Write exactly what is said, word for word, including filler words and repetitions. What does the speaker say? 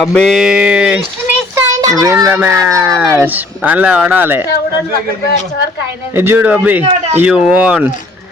Abhi win the match. అలా పడాలి. ఇది చూడు అబ్బి, you own.